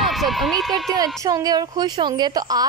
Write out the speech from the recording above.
आप सब उम्मीद करती हूँ अच्छे होंगे और खुश होंगे। तो आज